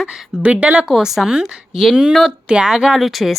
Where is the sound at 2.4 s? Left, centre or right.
Centre.